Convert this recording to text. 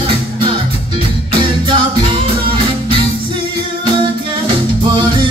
And I wanna see you again, but.